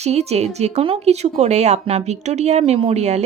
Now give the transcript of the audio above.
যে যে কোনো কিছু করে আপনার ভিক্টোরিয়া মেমোরিয়ালে।